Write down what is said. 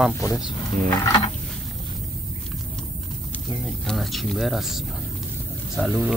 Por eso. Ahí están las chimberas. Saludos.